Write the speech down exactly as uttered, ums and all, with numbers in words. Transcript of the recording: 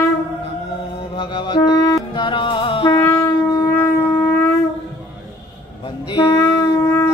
नमो भगवते वन्दे।